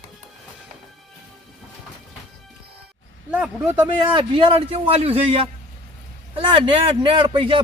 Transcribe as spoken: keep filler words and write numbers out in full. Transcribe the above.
એટલે ભૂડો, તમે આ બિયારણ કેવું આલ્યું છે યાર? એટલે નેટ નેટ પૈસા.